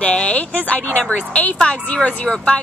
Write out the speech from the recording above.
Today. His ID number is A5005.